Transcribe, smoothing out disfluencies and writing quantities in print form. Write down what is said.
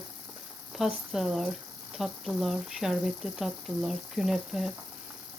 Pastalar, tatlılar, şerbetli tatlılar, künefe.